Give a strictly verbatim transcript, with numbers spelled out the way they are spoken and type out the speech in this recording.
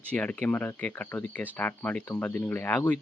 ಅಡಿಕೆ ಮರಕ್ಕೆ ಕಟ್ಟೋದಕ್ಕೆ ಸ್ಟಾರ್ಟ್ ಮಾಡಿ ತುಂಬ ದಿನಗಳೇ ಆಗೋಯ್ತು.